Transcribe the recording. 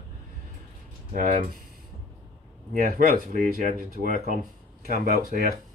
Yeah, relatively easy engine to work on. Cam belts here.